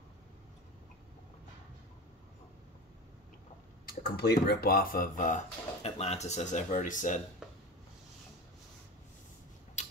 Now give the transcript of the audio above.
A complete rip-off of Atlantis, as I've already said.